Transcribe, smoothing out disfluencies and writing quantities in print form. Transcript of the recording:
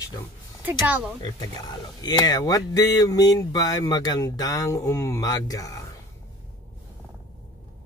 Tagalog. Or Tagalog. Yeah, what do you mean by magandang umaga?